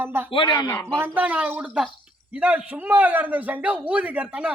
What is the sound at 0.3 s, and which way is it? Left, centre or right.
Speech, left.